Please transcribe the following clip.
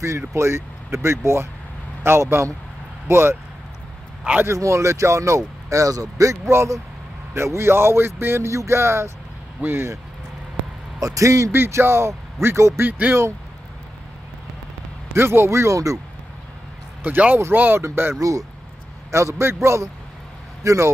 To play the big boy, Alabama. But I just want to let y'all know, as a big brother, that we always been to you guys. When a team beat y'all, we go beat them. This is what we gonna do. Because y'all was robbed in Baton Rouge. As a big brother, you know,